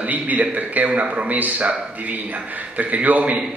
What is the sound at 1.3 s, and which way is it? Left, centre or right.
A man's voice, right.